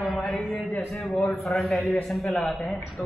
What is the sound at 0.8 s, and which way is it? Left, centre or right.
A man's voice, centre.